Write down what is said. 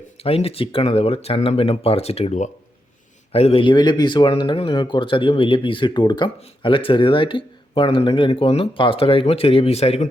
അതിന്റെ ചിക്കൻ അതേപോലെ ചന്നം പിന്നം പറിച്ചിട്ട് ഇടുക. അതായത് വലിയ വലിയ പീസ് വേണമെന്നുണ്ടെങ്കിൽ നിങ്ങൾക്ക് കുറച്ചധികം വലിയ പീസ് ഇട്ട് കൊടുക്കാം. അല്ല ചെറിയതായിട്ട് വേണമെന്നുണ്ടെങ്കിൽ എനിക്ക് തോന്നുന്നു പാസ്ത കഴിക്കുമ്പോൾ ചെറിയ പീസായിരിക്കും.